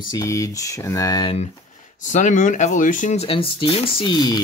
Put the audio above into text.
Siege, and then Sun and Moon Evolutions and Steam Siege.